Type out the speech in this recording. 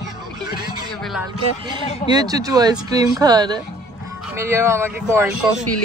ये बिलाल के, ये चुचू आइसक्रीम खा रहा है। मेरी और मामा की कोल्ड कॉफ़ी।